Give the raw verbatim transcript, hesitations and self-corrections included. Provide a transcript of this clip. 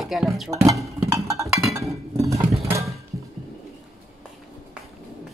Gonna throw.